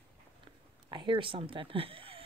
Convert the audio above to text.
I hear something.